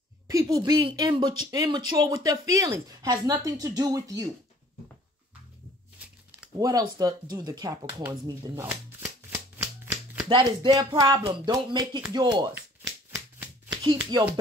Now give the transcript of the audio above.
People being immature with their feelings has nothing to do with you. What else do the Capricorns need to know? That is their problem. Don't make it yours. Keep your